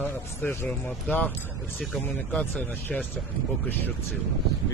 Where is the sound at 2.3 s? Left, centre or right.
Left.